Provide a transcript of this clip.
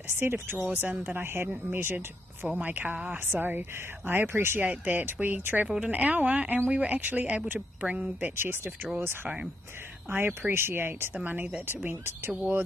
A set of drawers in that I hadn't measured for my car. So I appreciate that we traveled an hour and we were actually able to bring that chest of drawers home. I appreciate the money that went towards.